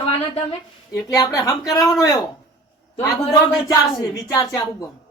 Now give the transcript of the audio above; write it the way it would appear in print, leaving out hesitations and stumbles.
કરવાના તમે? એટલે આપણે હમ કરાવવાનો એવો. તો આખું ગામ બરોબર. વિચારશે, વિચારશે આખું ગામ.